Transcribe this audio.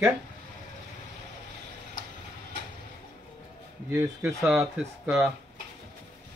है। ये इसके साथ इसका।